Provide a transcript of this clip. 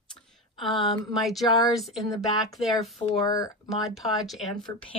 My jars in the back there for Mod Podge and for